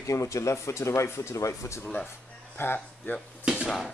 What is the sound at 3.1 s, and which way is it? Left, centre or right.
Speech, left.